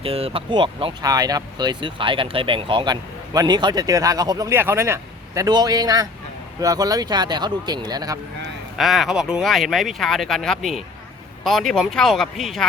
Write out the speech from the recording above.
เจอพักพวกน้องชายนะครับ เคยซื้อขายกันเคยแบ่งของกัน วันนี้เขาจะเจอทางกับผมต้องเรียกเขานะเนี่ยแต่ดูเอาเองนะเผื่อคนละวิชาแต่เขาดูเก่งอยู่แล้วนะครับ เขาบอกดูง่ายเห็นไหมวิชาเดียวกันครับนี่ ตอนที่ผมเช่ากับพี่ชาย